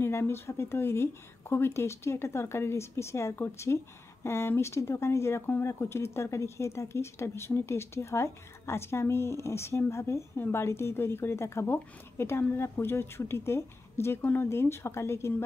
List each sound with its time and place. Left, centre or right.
0.0 s speech: left